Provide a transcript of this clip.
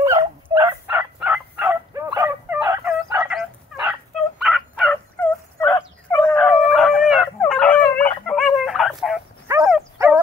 (no speech)